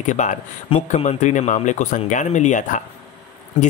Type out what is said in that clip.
के बाद मुख्यमंत्री ने मामले को संज्ञान में लिया था।